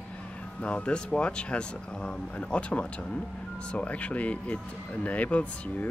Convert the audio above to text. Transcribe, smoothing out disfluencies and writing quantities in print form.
Now this watch has an automaton, so actually it enables you